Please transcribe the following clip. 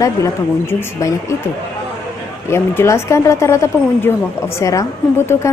Bila pengunjung sebanyak itu. Ia menjelaskan rata-rata pengunjung Mall of Serang membutuhkan